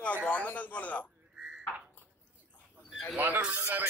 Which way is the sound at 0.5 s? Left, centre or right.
Left.